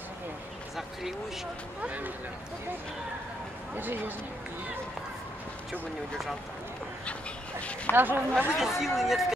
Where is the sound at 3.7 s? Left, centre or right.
Right.